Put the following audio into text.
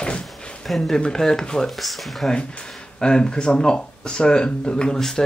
Pinned in with paper clips, okay, because I'm not certain that they're going to stay.